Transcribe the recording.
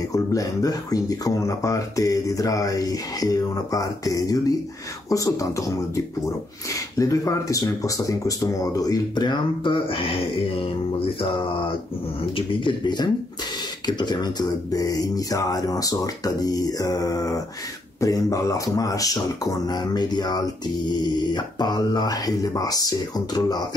Col blend, quindi con una parte di dry e una parte di OD, o soltanto come OD puro. Le due parti sono impostate in questo modo: il preamp è in modalità GB Great Britain, che praticamente dovrebbe imitare una sorta di preimballato Marshall con medi alti a palla e le basse controllate.